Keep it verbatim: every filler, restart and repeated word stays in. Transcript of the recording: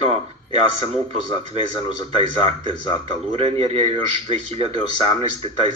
Ja sam upoznat vezano za taj zahtev za Ataluren, jer je još dve hiljade osamnaeste. Taj